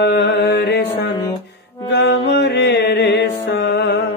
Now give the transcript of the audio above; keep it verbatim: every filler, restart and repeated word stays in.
रे सा नि ग म रे रे सा।